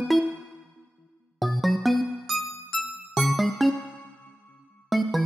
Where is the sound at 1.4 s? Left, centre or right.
Centre.